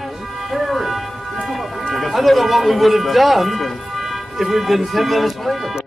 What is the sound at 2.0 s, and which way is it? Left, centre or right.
Speech, centre.